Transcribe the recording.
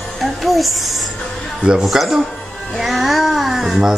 פפוס. זה אבוקדו? לא. אז מה?